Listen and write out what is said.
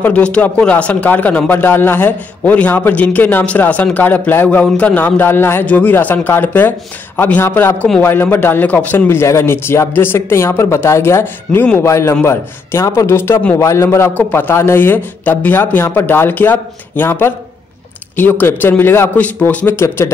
पर दोस्तों आपको राशन कार्ड का नंबर डालना है और यहाँ पर जिनके नाम से ration card apply हुआ उनका नाम डालना है जो भी राशन कार्ड पे है। अब यहाँ पर आपको मोबाइल नंबर डालने का ऑप्शन मिल जाएगा नीचे, आप देख सकते हैं यहाँ पर बताया गया है new mobile number. तो यहाँ पर दोस्तों आप मोबाइल नंबर आपको पता नहीं है तब भी आप यहाँ पर डाल के आप यहाँ पर ये कैप्चर मिलेगा आपको, इस बॉक्स में कैप्चर।